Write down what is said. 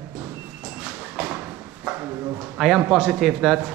I am positive that